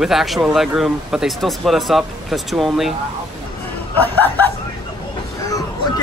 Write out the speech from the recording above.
With actual legroom, but they still split us up because two only. Look.